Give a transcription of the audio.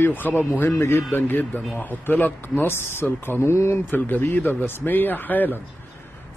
وخبر مهم جدا جدا، وهحط لك نص القانون في الجريدة الرسمية حالا.